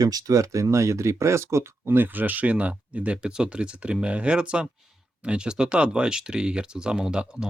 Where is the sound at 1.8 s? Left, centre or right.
Right.